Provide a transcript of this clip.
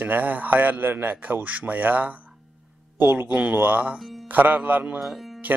Hayallerine kavuşmaya, olgunluğa, kararlarını